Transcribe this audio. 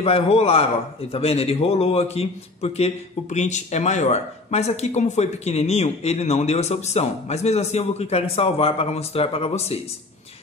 Vai rolar, ó. Ele tá vendo? Ele rolou aqui porque o print é maior. Mas aqui, como foi pequenininho, ele não deu essa opção. Mas mesmo assim eu vou clicar em salvar para mostrar para vocês.